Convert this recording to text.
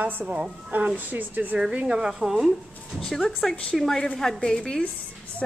Possible. She's deserving of a home. She looks like she might have had babies.